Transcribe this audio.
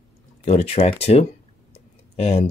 Go to track 2 and